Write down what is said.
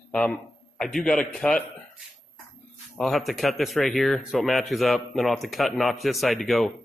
I do got to cut. I'll have to cut this right here so it matches up. Then I'll have to cut and notch this side to go.